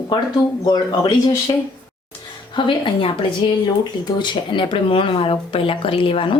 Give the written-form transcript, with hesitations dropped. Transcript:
ઉકળતું ગોળ ઓગળી જશે. હવે અહીંયા આપણે જે લોટ લીધો છે એને આપણે મોણવાળો પહેલાં કરી લેવાનો.